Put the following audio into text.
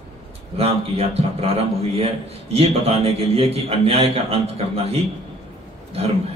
राम की यात्रा प्रारंभ हुई है, ये बताने के लिए कि अन्याय का अंत करना ही धर्म है।